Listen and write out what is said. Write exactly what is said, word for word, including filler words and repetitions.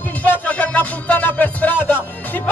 In faccia che è una puttana per strada. Ti